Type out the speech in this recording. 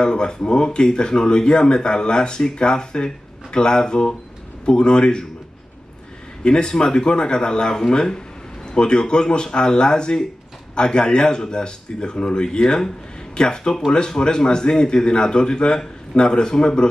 Βαθμό και η τεχνολογία μεταλλάσσει κάθε κλάδο που γνωρίζουμε. Είναι σημαντικό να καταλάβουμε ότι ο κόσμος αλλάζει αγκαλιάζοντας την τεχνολογία και αυτό πολλές φορές μας δίνει τη δυνατότητα να βρεθούμε μπροστά.